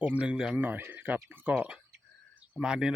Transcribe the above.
อมเหลืองๆหน่อยครับ ก็ ประมาณนี้